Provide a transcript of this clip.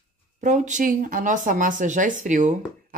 Prontinho, a nossa massa já esfriou.